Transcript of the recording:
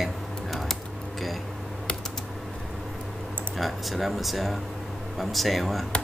Rồi, ok. Rồi sau đó mình sẽ bấm save ha.